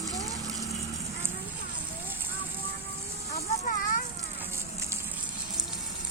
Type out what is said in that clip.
Apa, Bang?